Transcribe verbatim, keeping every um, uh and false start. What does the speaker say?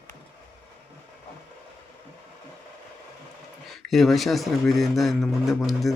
ಈ ವೈಶಾಸ್ತ್ರ ಬೀದಿಯಿಂದ ಇನ್ನು ಮುಂದೆ ಬಂದಂತೆ.